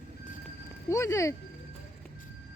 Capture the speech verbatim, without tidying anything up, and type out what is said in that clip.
ওই যে।